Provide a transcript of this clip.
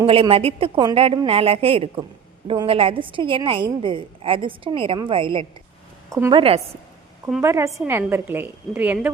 உங்களை மதித்து கொண்டாடும் நாளாக இருக்கும். உங்கள் அதிர்ஷ்ட எண் 5, அதிர்ஷ்ட நிறம் வயலட். கும்பராசி. கும்பராசி நண்பர்களே, இன்று எந்த